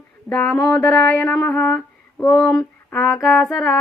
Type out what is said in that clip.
దామోదరాయ నమః. ఓం ఆకాశరా.